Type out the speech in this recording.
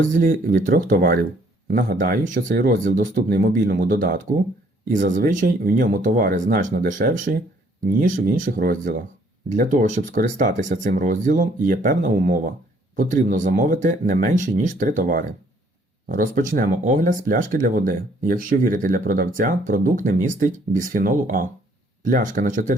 Розділі від трьох товарів. Нагадаю, що цей розділ доступний в мобільному додатку і зазвичай в ньому товари значно дешевші, ніж в інших розділах. Для того, щоб скористатися цим розділом, є певна умова. Потрібно замовити не менше, ніж 3 товари. Розпочнемо огляд з пляшки для води. Якщо вірити для продавця, продукт не містить бісфенолу А. Пляшка на